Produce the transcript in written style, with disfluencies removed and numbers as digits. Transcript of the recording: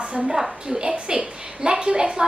สำหรับ QX10 และ QX